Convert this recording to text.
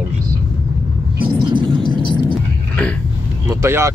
Mutta.